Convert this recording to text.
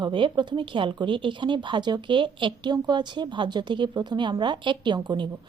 হবে। প্রথমে খেয়াল করি, এখানে ভাজকে একটি অঙ্ক আছে, ভাজ্য থেকে প্রথমে আমরা একটি অঙ্ক নিব।